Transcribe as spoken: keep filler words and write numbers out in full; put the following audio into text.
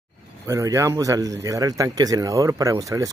Bueno, ya vamos a llegar al tanque desalinador para mostrarles.